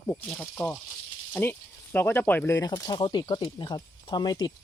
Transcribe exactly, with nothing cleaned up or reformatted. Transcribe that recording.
ปลูกนะครับ ก็ อันนี้เราก็จะปล่อยไปเลยนะครับ ถ้าเขาติดก็ติดนะครับ ถ้าไม่ติด